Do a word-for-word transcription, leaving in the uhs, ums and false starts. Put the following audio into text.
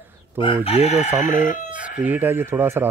तो ये जो सामने स्ट्रीट है, ये थोड़ा सा।